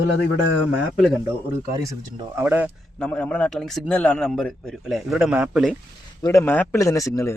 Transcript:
അല്ലാതെ ഇവിടെ മാപ്പിൽ കണ്ടോ, ഒരു കാര്യം ശ്രദ്ധിച്ചിട്ടുണ്ടോ? അവിടെ നമ്മുടെ നാട്ടിലാണെങ്കിൽ സിഗ്നലിലാണ് നമ്പർ വരും അല്ലേ? ഇവരുടെ മാപ്പിൽ തന്നെ സിഗ്നൽ.